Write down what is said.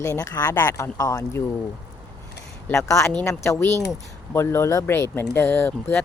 เลยนะคะ แดดอ่อนๆอยู่ แล้วก็อันนี้นำจะวิ่งบนโรลเลอร์เบลดเหมือนเดิมเพื่อ